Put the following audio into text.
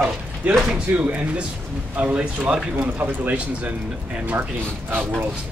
The other thing too, and this relates to a lot of people in the public relations and marketing worlds.